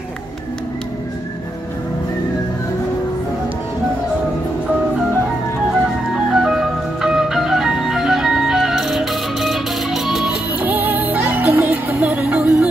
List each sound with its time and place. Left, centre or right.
5.7 s music: centre
10.6 s music: right